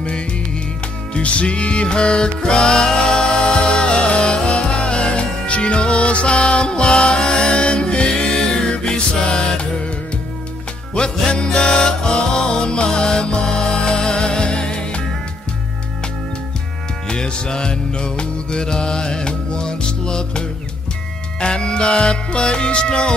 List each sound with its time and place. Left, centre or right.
1.1 s music: left
11.0 s music: left
17.1 s music: left